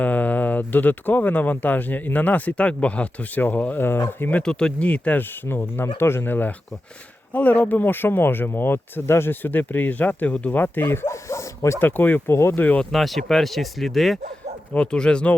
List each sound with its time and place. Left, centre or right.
0.0 s speech: centre
4.4 s speech: centre
5.5 s speech: left
11.8 s speech: left
12.3 s speech: left
12.5 s speech: centre
12.9 s speech: centre
14.7 s speech: centre